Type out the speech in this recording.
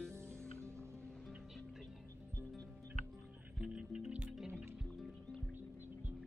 Ini.